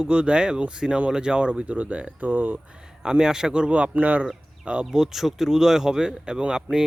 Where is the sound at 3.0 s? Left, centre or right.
Centre; by 4.2 s right.